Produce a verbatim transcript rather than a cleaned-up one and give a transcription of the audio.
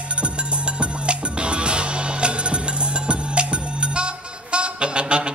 (no speech)